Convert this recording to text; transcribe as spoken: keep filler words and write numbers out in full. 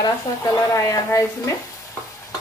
प्यारा सा कलर आया है इसमें।